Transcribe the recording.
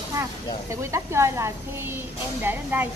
Ha. Thì quy tắc chơi là khi em để lên đây.